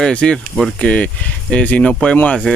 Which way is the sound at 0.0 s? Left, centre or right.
Centre.